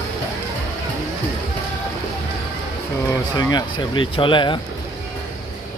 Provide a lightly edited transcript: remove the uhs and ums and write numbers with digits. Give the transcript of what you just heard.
So saya ingat saya beli colek ah.